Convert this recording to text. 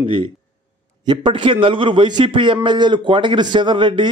ఇప్పటికే నలుగురు వైసీపీ ఎమ్మెల్యేలు కోటగిరి శ్రీధర్ రెడ్డి,